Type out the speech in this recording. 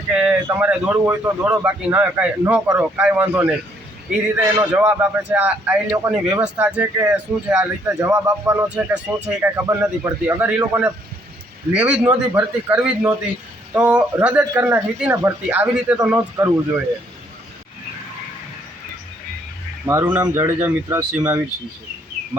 કે તમારે દોડવું હોય તો દોડો, બાકી ન કાંઈ ન કરો, કાંઈ વાંધો નહીં. એ રીતે એનો જવાબ આપે છે. આ એ લોકોની વ્યવસ્થા છે કે શું છે? આ રીતે જવાબ આપવાનો છે કે શું છે એ કાંઈ ખબર નથી પડતી. અગર એ લોકોને લેવી જ નહોતી ભરતી, કરવી જ નહોતી, તો રદ જ કરી નાખવી હતી ને ભરતી. આવી રીતે તો ન જ કરવું જોઈએ. મારું નામ જાડેજા મિત્રાજસિંહ મહાવીરસિંહ છે.